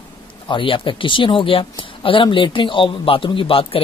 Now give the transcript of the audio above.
और ये आपका किचन हो गया। अगर हम लेटरिन और बाथरूम की बात करें।